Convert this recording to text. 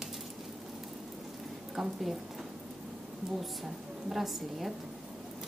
Комплект бусы, браслет.